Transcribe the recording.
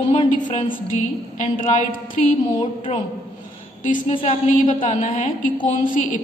Common difference d and write 3 more term. तो इसमें से आपने ये बताना है कि कौन सी।